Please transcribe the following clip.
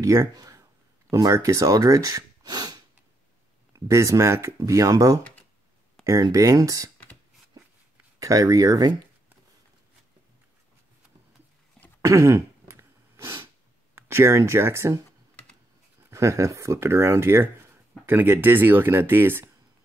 Year. LaMarcus Aldridge, Bismack Biyombo, Aaron Baines, Kyrie Irving, Jaren Jackson. Flip it around here. Gonna get dizzy looking at these.